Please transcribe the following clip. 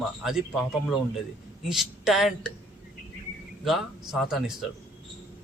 అది పాపంలో ఉండేది. ఇన్స్టాంట్గా సాతానిస్తాడు.